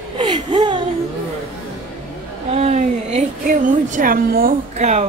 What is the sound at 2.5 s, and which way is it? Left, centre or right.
A woman's voice, right.